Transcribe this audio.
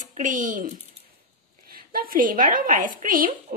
Cream. The flavor of ice cream.